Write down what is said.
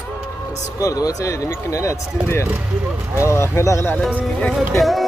السكر د واتاي د إميك ن النعناع 60 ريال. لا غلا على مسكين، ياك.